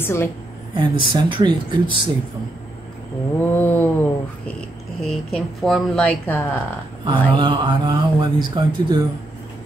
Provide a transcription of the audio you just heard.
Easily. And the sentry could save them. Oh, he can form like a. I don't know what he's going to do.